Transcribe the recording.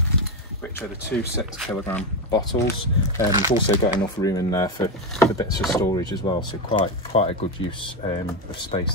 which are the 2 6 kilogram bottles. You've also got enough room in there for bits of storage as well, so quite a good use of space.